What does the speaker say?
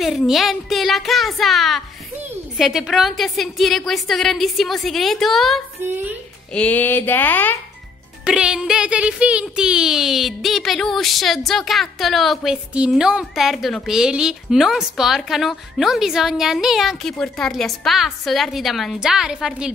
Per niente la casa! Sì! Siete pronti a sentire questo grandissimo segreto? Sì! Ed è... Prendeteli finti! Di peluche giocattolo! Questi non perdono peli, non sporcano, non bisogna neanche portarli a spasso, dargli da mangiare, fargli il